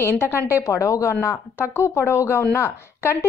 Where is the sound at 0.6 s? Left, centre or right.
Left.